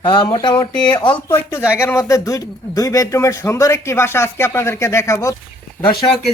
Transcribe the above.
মোটামুটি অল্প একটু জায়গার মধ্যে দুই বেডরুমের সুন্দর একটি বাসা আজকে আপনাদেরকে দেখাবো। দর্শক, এই